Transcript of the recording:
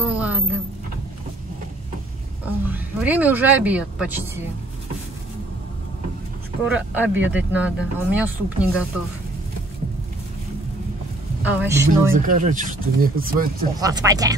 Ну ладно. Ой, время уже обед почти. Скоро обедать надо, а у меня суп не готов. Овощной. Блин, закорачиваешь ты мне, Господи.